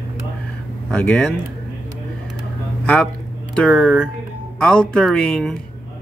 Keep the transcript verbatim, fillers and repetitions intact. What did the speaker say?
Again, after altering.